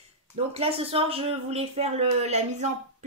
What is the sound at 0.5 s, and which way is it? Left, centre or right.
A woman's voice, centre.